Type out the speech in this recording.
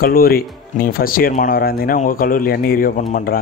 கல்லூரி நீங்கள் first year மாணவராக இருந்தீங்கன்னா உங்கள் கல்லூரியில் என்னைக்கு ரீஓப்பன் பண்ணுறாங்க.